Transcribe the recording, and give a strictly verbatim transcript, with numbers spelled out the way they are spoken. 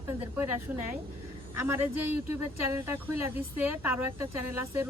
আপনাদের পয়রা শুনাই। আমার যে ইউটিউবের চ্যানেলটা খুলে দিছে, তারও একটা চ্যানেল আছে।